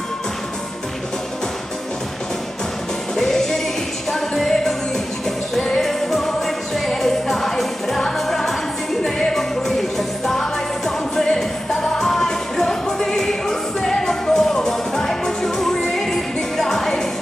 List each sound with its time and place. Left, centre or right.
3.2 s music: centre